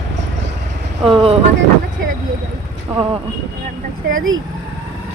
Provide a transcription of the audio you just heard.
ও। আমাদের এখানটা ছেড়ে দিয়ে যাই। ও। এখানটা ছেড়ে দিই।